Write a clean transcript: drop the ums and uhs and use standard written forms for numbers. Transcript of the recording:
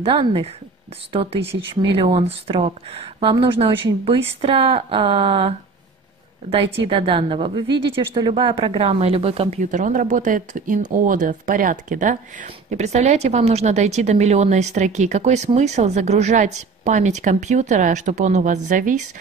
Данных 100 тысяч, миллион строк. Вам нужно очень быстро дойти до данного. Вы видите, что любая программа и любой компьютер, он работает in order, в порядке, да? И представляете, вам нужно дойти до миллионной строки. Какой смысл загружать память компьютера, чтобы он у вас завис?